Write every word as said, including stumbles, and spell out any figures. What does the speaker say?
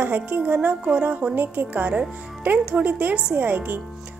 है कि घना कोहरा होने के कारण ट्रेन थोड़ी देर से आएगी।